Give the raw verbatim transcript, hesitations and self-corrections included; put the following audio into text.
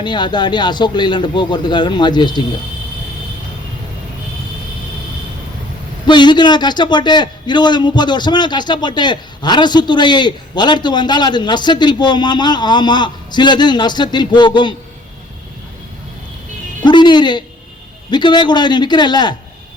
Adani, Ashok Layland போக்குவரத்துக்காகன்னு மாற்றி வச்சிட்டீங்க. இப்போ இதுக்கு நான் கஷ்டப்பட்டு இருபது முப்பது வருஷமா நான் கஷ்டப்பட்டு அரசு துறையை வளர்த்து வந்தால் அது நஷ்டத்தில் போகுமாமா? ஆமாம், சிலது நஷ்டத்தில் போகும். குடிநீர் விற்கவே கூடாது, நீ விற்கிறல்ல.